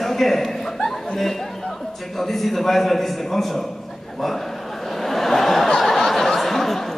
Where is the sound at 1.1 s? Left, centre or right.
Centre.